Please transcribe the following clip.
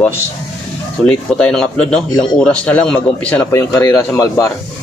Boss. So late po tayo ng upload, no? Ilang oras na lang mag-umpisa na po yung karera sa Malvar.